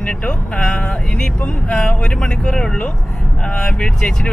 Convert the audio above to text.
പിന്നിട്ടു. ഇനിയിപ്പം 1 മണിക്കൂറേ ഉള്ളൂ ചേച്ചിയുടെ.